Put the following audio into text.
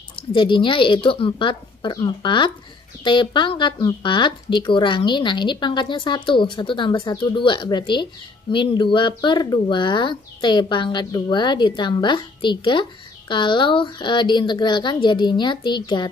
Jadinya yaitu 4 per 4 T pangkat 4 dikurangi, nah ini pangkatnya 1, 1 tambah 1 2, berarti min 2 per 2 T pangkat 2 ditambah 3, kalau diintegralkan jadinya 3.